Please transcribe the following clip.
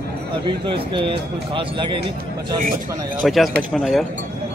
अभी तो इसके कुछ खास लगे नहीं, 50-55 हज़ार। 50-55 हज़ार।